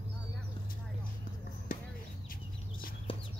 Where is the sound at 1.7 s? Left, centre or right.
Left.